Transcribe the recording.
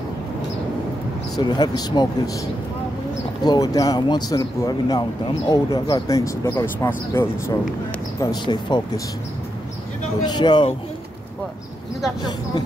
So the heavy smokers, I blow it down once in a blue every now and then. I'm older, I got things, I got responsibilities, so I gotta stay focused. But yo, What? You got your phone?